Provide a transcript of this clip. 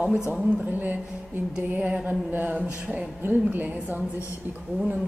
Mit Sonnenbrille, in deren Brillengläsern sich Ikonen